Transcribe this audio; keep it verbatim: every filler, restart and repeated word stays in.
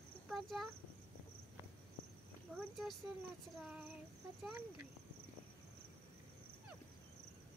ऊपर जा, बहुत जोर से नाच रहा है, ऊपर जा रे।